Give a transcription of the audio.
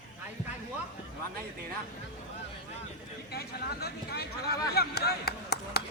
ไกลหัว ระวังนะอย่าเตะนะ พี่ไก่ฉลาดเลยพี่ไก่ฉลาดเยี่ยมเลย